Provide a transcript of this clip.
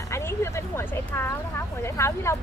อันนี้คือเป็นหัวไชเท้านะคะ หัวไชเท้าที่เรา